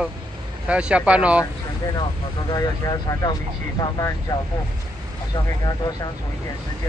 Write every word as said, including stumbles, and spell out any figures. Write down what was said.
他要下班喽。前面哦，我刚刚有其他船到，我们一起放慢脚步，好希望可以跟他多相处一点时间。